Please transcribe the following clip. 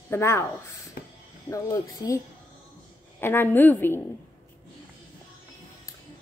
The mouse. No, look, see? And I'm moving.